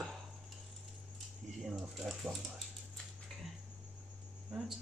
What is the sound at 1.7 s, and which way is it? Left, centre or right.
Speech, centre.